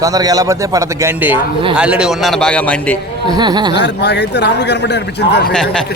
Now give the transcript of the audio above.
తొందరగా వెళ్ళకపోతే పడత గండి. ఆల్రెడీ ఉన్నాను బాగా మండి. సార్, మాకైతే రాముడు కనబడి అనిపించింది సార్.